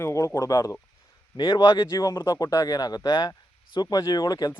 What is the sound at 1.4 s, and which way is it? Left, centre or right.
Speech, left.